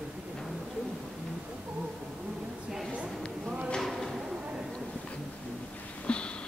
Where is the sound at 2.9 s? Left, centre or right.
Right.